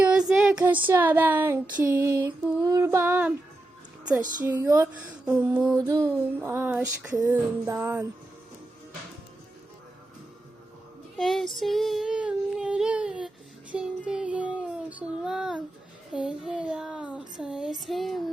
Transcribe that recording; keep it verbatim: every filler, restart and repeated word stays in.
Göze kaşa ben ki kurban, taşıyor umudum aşkından. Esim yürü şimdi kurban, esim.